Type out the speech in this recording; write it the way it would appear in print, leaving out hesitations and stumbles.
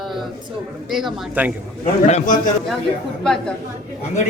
So ಬೇಗ ಮಾಡಿ. Thank you. ಯಾವುದು ಫುಟ್ಪಾತ್?